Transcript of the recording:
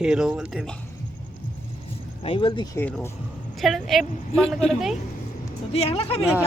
খেয়ে নেবো বলতে আমি বলতে খেয়ে নেবো। ছেড়ে বন্ধ করে দেই। তুই একলা খাবি? না।